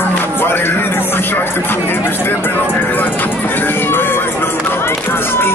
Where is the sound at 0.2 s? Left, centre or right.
Left.